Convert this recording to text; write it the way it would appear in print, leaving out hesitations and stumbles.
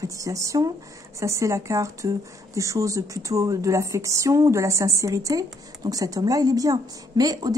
Concrétisation. Ça, c'est la carte des choses plutôt de l'affection, de la sincérité. Donc, cet homme-là, il est bien. Mais au